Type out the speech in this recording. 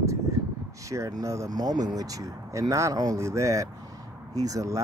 To share another moment with you. And not only that, he's allowed.